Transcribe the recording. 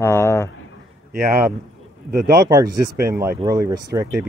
Yeah, the dog park's just been like really restricted.